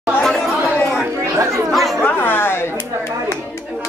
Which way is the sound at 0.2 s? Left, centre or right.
Centre.